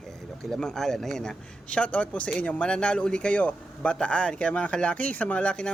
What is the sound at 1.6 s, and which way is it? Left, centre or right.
Speech, left.